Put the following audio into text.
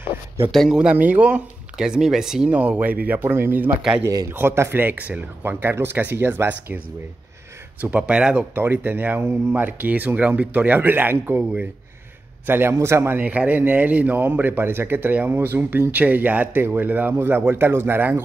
Yo tengo un amigo que es mi vecino, güey. Vivía por mi misma calle, el J-Flex, el Juan Carlos Casillas Vázquez, güey. Su papá era doctor y tenía un Marquís, un Gran Victoria blanco, güey. Salíamos a manejar en él y no, hombre, parecía que traíamos un pinche yate, güey. Le dábamos la vuelta a los naranjos.